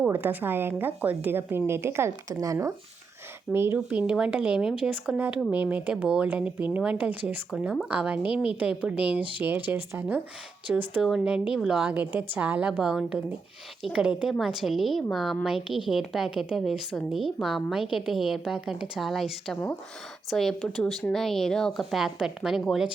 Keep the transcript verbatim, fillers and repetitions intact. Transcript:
ఉడత సాయంగా కొద్దిగా పిండి అయితే కలుపుతున్నాను. మీరు పిండి వంటలు ఏమేమి చేసుకున్నారు? మేమైతే బోల్డ్ అని పిండి వంటలు చేసుకున్నాం. అవన్నీ మీతో ఇప్పుడు నేను షేర్ చేస్తాను, చూస్తూ ఉండండి. వ్లాగ్ అయితే చాలా బాగుంటుంది. ఇక్కడైతే మా చెల్లి మా అమ్మాయికి హెయిర్ ప్యాక్ అయితే వేస్తుంది. మా అమ్మాయికి అయితే హెయిర్ ప్యాక్ అంటే చాలా ఇష్టము. సో ఎప్పుడు చూసినా ఏదో ఒక ప్యాక్ పెట్టమని గోల.